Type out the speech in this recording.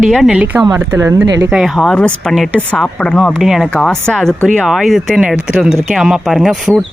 நெல்லிக்காய் மரத்துலேருந்து நெல்லிக்காயை ஹார்வெஸ்ட் பண்ணிவிட்டு சாப்பிடணும் அப்படின்னு எனக்கு ஆசை. அதுக்குரிய ஆயுதத்தை நான் எடுத்துகிட்டு வந்திருக்கேன். அம்மா பாருங்கள், ஃப்ரூட்.